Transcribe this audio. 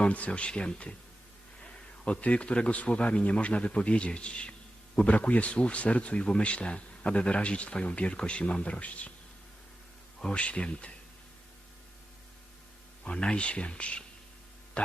O święty, o Ty, którego słowami nie można wypowiedzieć, bo brakuje słów w sercu i w umyśle, aby wyrazić Twoją wielkość i mądrość. O święty, o Najświętszy.